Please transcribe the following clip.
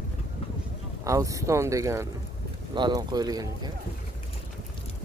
Alston degan balon qo'yilgan ekan.